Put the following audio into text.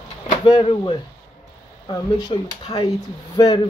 very well and make sure you tie it very,